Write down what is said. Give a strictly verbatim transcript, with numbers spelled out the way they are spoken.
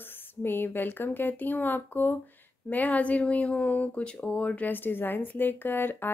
में welcome कहती हूँ आपको। मैं हाज़िर हुई हूँ कुछ और ड्रेस डिज़ाइंस लेकर।